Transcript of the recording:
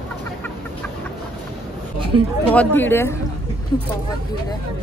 बहुत भीड़ है, बहुत भीड़ है।